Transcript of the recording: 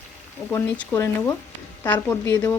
উপর নিচ করে নেব। তারপর দিয়ে দেবো।